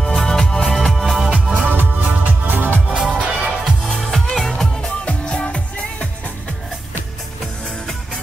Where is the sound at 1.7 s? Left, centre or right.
Right.